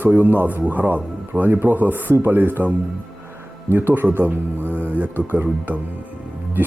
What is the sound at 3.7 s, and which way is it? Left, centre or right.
A man's voice, right.